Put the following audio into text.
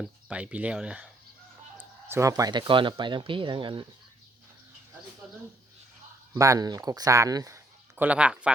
ไปปีแล้วนะ ซุมเฮาไปแต่ก่อนน่ะ ไปทางพี้ ทางอัน บ้านโคกสาร คนละฟากฝั่